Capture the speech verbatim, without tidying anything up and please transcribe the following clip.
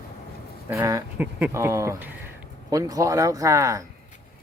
นะฮะอ๋อ พ้นเคราะห์แล้วค่ะ